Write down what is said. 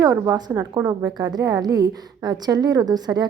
ಅವ್ರ ಬಾಸು ನಡ್ಕೊಂಡು ಹೋಗ್ಬೇಕಾದ್ರೆ ಅಲ್ಲಿ ಚೆಲ್ಲಿರೋದು ಸರಿಯಾಗಿ.